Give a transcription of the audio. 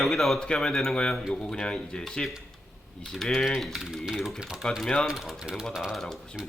여기다 어떻게 하면 되는 거예요? 요거 그냥 이제 10, 21, 22 이렇게 바꿔주면 되는 거다라고 보시면.